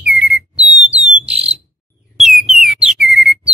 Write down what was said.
(no speech)